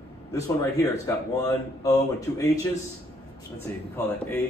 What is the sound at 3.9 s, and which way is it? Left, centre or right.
Speech, centre.